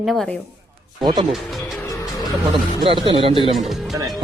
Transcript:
പറയൂ. ഓട്ടം പോകും, ഓട്ടം. ഇവിടെ അടുത്താണ്, 2 കിലോമീറ്റർ.